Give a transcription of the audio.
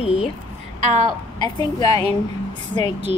I think we are in 30.